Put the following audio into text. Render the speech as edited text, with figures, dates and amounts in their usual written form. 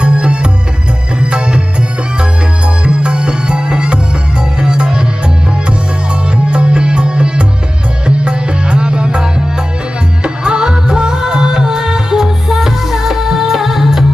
Apa aku salah?